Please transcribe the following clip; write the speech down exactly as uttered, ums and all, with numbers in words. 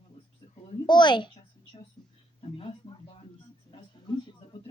З психологинею Ой. Час від часу, там раз на два місяці, раз на місяць за.